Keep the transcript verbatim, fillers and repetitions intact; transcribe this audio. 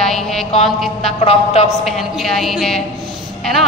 आई है, कौन कितना क्रॉप टॉप्स पहन के आई है, है ना।